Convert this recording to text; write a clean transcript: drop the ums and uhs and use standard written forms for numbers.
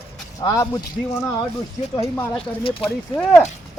આ બુદ્ધિવાના આ ડોશીઓ તો અહીં મારા કર્મે પડી છે.